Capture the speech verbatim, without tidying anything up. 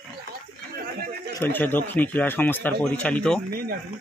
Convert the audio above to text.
চলছে দক্ষিণী ক্রীড়া সংস্থার পরিচালিত।